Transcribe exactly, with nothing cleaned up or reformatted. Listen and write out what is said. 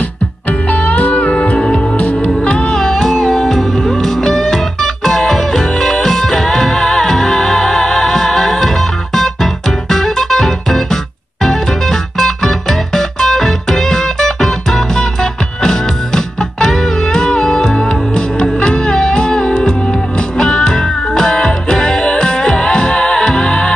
Where do you stand?